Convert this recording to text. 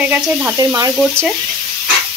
হয়ে গেছে, ভাতের মার করছে।